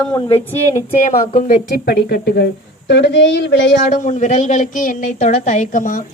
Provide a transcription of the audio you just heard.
உன் வெற்றியை நிச்சயமாக்கும் வெற்றி படிக்கட்டுகள். தொடுதிரையில் விளையாடும் உன் விரல்களுக்கு என்னை தொட தயக்கமா?